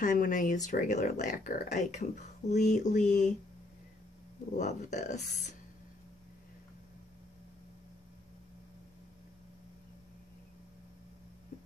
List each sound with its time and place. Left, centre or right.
0.0 s speech: left
4.6 s speech: left